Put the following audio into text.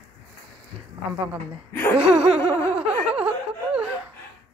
안 반갑네.